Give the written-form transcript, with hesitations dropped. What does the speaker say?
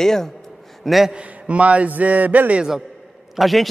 Né? Mas é beleza. A gente